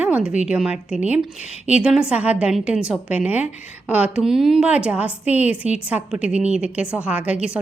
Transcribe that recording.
ಒಂದು ವೀಡಿಯೋ ಮಾಡ್ತೀನಿ. ಇದನ್ನು ಸಹ ದಂಟಿನ ಸೊಪ್ಪೆನೆ. ತುಂಬ ಜಾಸ್ತಿ ಸೀಡ್ಸ್ ಹಾಕ್ಬಿಟ್ಟಿದ್ದೀನಿ ಇದಕ್ಕೆ. ಸೊ ಹಾಗಾಗಿ.